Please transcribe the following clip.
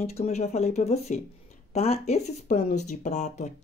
Como eu já falei pra você, tá? Esses panos de prato aqui.